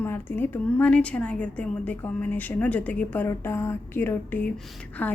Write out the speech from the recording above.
ಮಾಡ್ತೀನಿ. ತುಂಬಾ ಚೆನ್ನಾಗಿರುತ್ತೆ ಮುದ್ದೆ ಕಾಂಬಿನೇಷನ್ನು. ಜೊತೆಗೆ ಪರೋಟ, ಅಕ್ಕಿ ರೊಟ್ಟಿ. ಹಾಗೆ.